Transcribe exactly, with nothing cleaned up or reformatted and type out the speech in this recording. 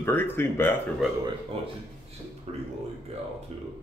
Very clean bathroom, by the way. Oh, she, she's a pretty little gal, too.